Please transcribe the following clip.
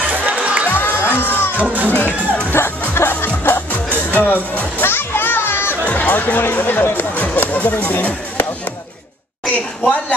Guys, don't do that. Out mo na yung Okay, one.